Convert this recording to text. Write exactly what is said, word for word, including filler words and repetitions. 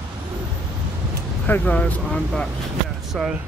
Hey guys, I'm back. Yeah, so.